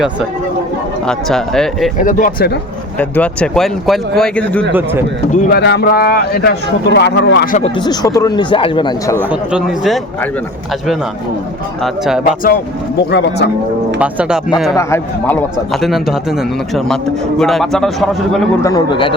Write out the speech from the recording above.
আছে। আচ্ছা, এটা দোয়াচ্ছে, এটা এটা দোয়াচ্ছে। কয় কয় কয় কেজি দুধ বলছে? দুইবারে আমরা এটা 17-18 আশা করতেছি, 17-র নিচে আসবে না ইনশাল্লাহ। 17-র নিচে আসবে না। আসবে না। আচ্ছা, বাচ্চাও বকনা বাচ্চা। বাচ্চাটা আপনি বাচ্চাটা হাই ভালো বাচ্চা। হাতে নেন তো, হাতে নেন, অনেক সময় মাথা গোটা। বাচ্চাটা সরাসরি করলে গরুটা নড়বে। গাড়িটা।